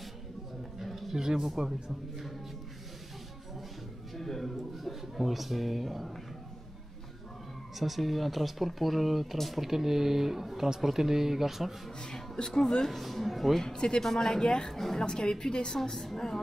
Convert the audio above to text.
J'ai joué beaucoup avec ça. Oui, c'est. Ça, c'est un transport pour transporter les garçons. Ce qu'on veut. Oui. C'était pendant la guerre, lorsqu'il n'y avait plus d'essence.